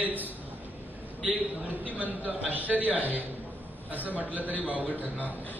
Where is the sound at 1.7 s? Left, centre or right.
Left.